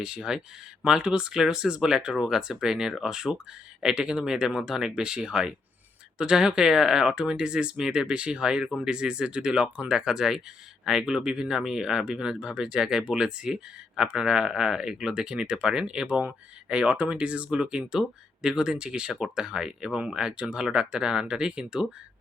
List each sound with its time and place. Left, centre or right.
0.0 s speech: centre
17.5 s speech: centre